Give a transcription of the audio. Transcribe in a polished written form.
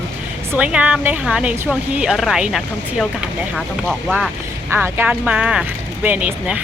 สวยงามนะคะในช่วงที่ไร้นักท่องเที่ยวกันนะคะ ต้องบอกว่าการมาเวนิสนะ